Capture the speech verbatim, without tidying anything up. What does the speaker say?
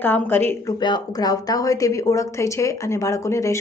કામ કરી રૂપિયા ઉઘરાવતા હોય તેવી ઓળખ થઈ છે અને બાળકોને.